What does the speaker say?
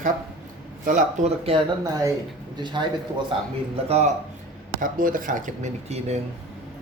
ครับสำหรับตัวตะแกรงด้านในผมจะใช้เป็นตัว 3 มิลแล้วก็ ทับด้วยตะข่าย7 มิลอีกทีหนึ่ง